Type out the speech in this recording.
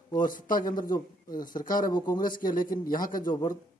और सत्ता के अंदर जो सरकार है वो कांग्रेस की है, लेकिन यहाँ का जो